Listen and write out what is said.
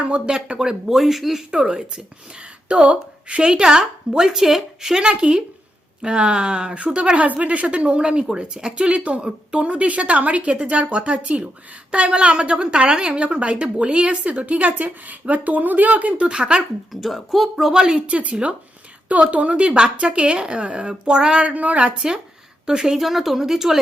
মধ্যে একটা করে বৈশিষ্ট্য রয়েছে। তো সেইটা বলছে সে নাকি সুতপার হাজবেন্ডের সাথে নোংরামি করেছে। অ্যাকচুয়ালি তনুদির সাথে আমারই খেতে যাওয়ার কথা ছিল, তাই বলে আমার যখন তাড়া নেই, আমি যখন বাড়িতে বলেই এসেছি তো ঠিক আছে। এবার তনুদিও কিন্তু থাকার খুব প্রবল ইচ্ছে ছিল, তো তনুদির বাচ্চাকে পড়ানোর আছে, তো সেই জন্য তনুদি চলে।